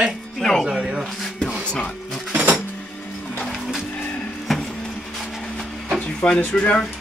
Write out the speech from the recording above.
No. Already off. No, it's not. No. Did you find a screwdriver?